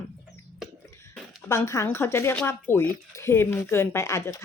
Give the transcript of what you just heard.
บางครั้งเขาจะเรียกว่าปุ๋ยเค็มเกินไปอาจจะ